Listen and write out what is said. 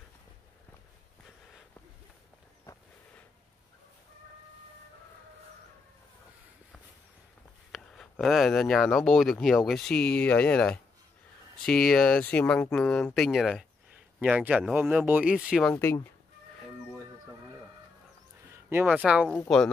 Đấy là nhà nó bôi được nhiều cái xi ấy này này, xi măng tinh này này. Nhà hàng Trần hôm nó bôi ít xi măng tinh. Em bôi xong hết rồi. Nhưng mà sao của